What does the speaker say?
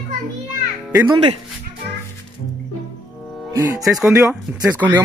¿En dónde? Se escondió, se escondió.